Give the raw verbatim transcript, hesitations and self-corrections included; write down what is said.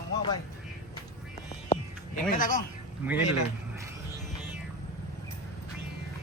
ว่าไป เห็นไหมตากล้อง ไม่เห็นเลย